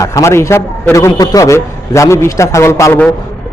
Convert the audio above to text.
খামারের হিসাব এরকম করতে হবে যে আমি 20টা ছাগল পালবো,